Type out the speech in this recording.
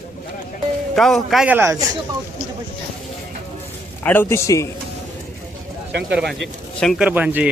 का हो, काय गेला आज? 3800. शंकर भांजे. शंकर भांजे.